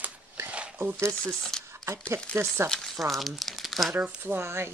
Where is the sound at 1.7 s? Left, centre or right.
Right.